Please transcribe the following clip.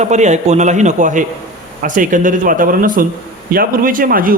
पर्याय कोणालाही नको आहे, असे एकंदरीत वातावरण असून यापूर्वीचे माजी.